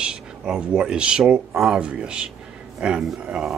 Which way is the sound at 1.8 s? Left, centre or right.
Right.